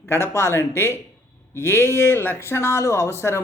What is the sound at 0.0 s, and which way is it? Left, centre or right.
Speech, left.